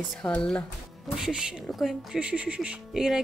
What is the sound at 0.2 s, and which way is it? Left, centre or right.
Speech, left.